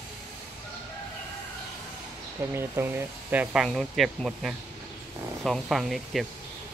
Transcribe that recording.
จะมีตรงนี้แต่ฝั่งนู้นเก็บหมดนะ สองฝั่งนี้เก็บ